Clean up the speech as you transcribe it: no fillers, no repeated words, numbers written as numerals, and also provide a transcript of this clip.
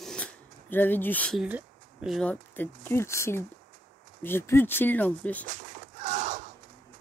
J'avais du shield. J'aurais peut-être plus de shield. J'ai plus de shield en plus.